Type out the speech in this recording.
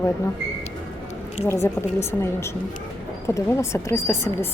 Видно. Зараз я подивлюся на іншому. Подивилася, 370.